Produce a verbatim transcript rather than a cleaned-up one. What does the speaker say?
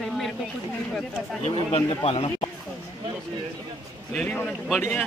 मेरे को खुद नहीं पता। ये वो बंदे पालना। ले ली उन्होंने बढ़िया।